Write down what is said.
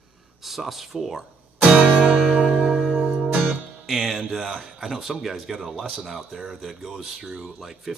Sus4. And I know some guys got a lesson out there that goes through like